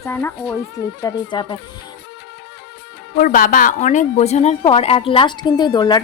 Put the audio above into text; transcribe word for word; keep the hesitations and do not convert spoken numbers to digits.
চায় না, ও ওই স্লিপটাতেই চাপে। ওর বাবা অনেক বোঝানোর পর অ্যাট লাস্ট কিন্তু এই দোলনাটা।